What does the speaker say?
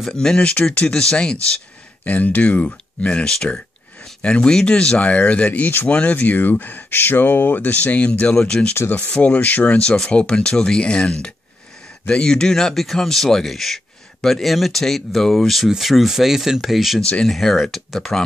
Ministered to the saints and do minister. And we desire that each one of you show the same diligence to the full assurance of hope until the end, that you do not become sluggish, but imitate those who through faith and patience inherit the promise.